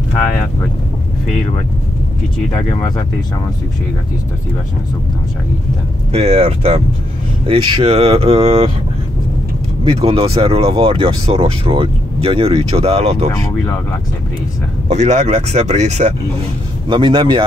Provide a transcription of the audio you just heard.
Háját, vagy fél, vagy kicsi idegenvezetésre van szüksége, tiszta szívesen szoktam segíteni. Értem. És mit gondolsz erről a Vargyas szorosról? Gyönyörű, csodálatos? Szerintem a világ legszebb része. A világ legszebb része? Igen. Na, mi nem